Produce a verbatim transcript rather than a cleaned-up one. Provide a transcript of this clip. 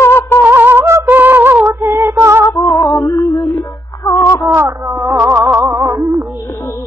대답 없는 사랑이.